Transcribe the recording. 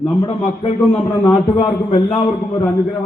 നമ്മുടെ മക്കൾക്കും നമ്മുടെ നാട്ടുകാർക്കും എല്ലാവർക്കും ഒരു അനുഗ്രഹം.